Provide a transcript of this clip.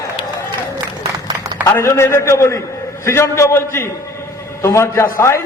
আর এই জন্য এদেরকেও বলি, সৃজনকেও বলছি, তোমার যা সাইজ।